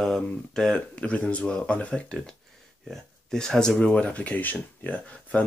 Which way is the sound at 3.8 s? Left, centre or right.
Left.